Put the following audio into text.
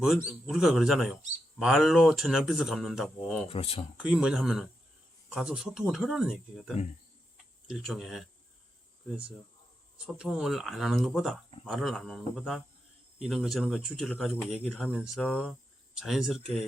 뭐 우리가 그러잖아요. 말로 천냥빚을 갚는다고. 그렇죠. 그게 뭐냐 하면은 가서 소통을 하라는 얘기거든. 일종의. 그래서 소통을 안 하는 것보다, 말을 안 하는 것보다 이런 거 저런 거 주제를 가지고 얘기를 하면서 자연스럽게.